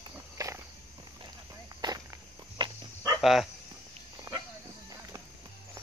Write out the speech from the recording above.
ไป